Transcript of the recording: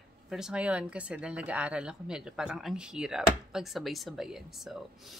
Pero sa ngayon, kasi dahil nag-aaral ako, medyo parang ang hirap pagsabay-sabayin. So,